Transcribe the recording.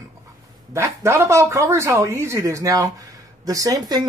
That about covers how easy it is. Now, the same thing